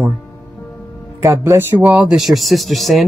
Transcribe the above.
God bless you all. This is your sister Sandy.